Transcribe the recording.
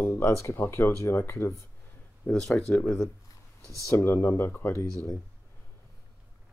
Landscape archaeology, and I could have illustrated it with a similar number quite easily.